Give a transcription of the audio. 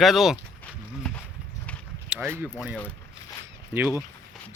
તો આવી ગયું પાણી હવે. એવું.